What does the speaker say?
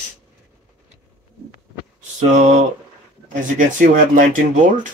So as you can see, we have 19 volt.